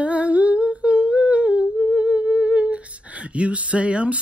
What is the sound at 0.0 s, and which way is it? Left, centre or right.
Humming, right.